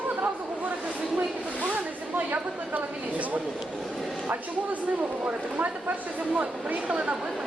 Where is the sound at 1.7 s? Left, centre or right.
Right.